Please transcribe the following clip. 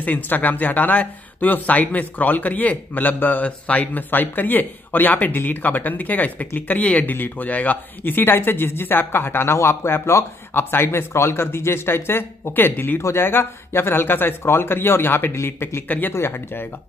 जैसे इंस्टाग्राम से हटाना है तो ये साइड में स्क्रॉल करिए, मतलब साइड में स्वाइप करिए और यहाँ पे डिलीट का बटन दिखेगा, इस पे क्लिक करिए, ये डिलीट हो जाएगा। इसी टाइप से जिस जिस ऐप का हटाना हो आपको ऐप लॉक, आप साइड में स्क्रॉल कर दीजिए इस टाइप से, ओके, डिलीट हो जाएगा। या फिर हल्का सा स्क्रॉल करिए और यहाँ पे डिलीट पे क्लिक करिए तो ये हट जाएगा।